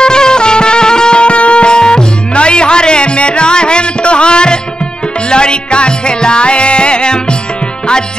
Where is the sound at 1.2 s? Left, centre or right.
Left.